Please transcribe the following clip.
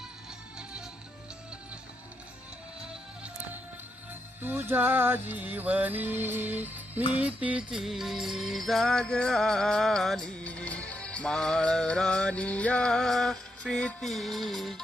तुझ्या जीवनी नीतीची जाग आली, माळरानिया प्रीती.